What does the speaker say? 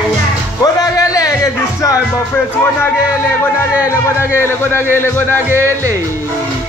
Konakeleke this time bafethu, konakele, konakele, konakele, konakele, konakele.